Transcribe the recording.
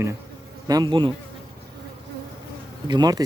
Günü. Ben bunu cumartesi.